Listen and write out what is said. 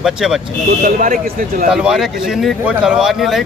बच्चे बच्चे। तो तलवारें किसने चलाई? तलवारें किसी ने कोई तलवार नहीं लाई।